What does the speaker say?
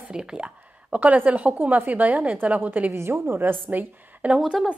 أفريقيا. وقالت الحكومة في بيان تلاه التلفزيون الرسمي أنه تم.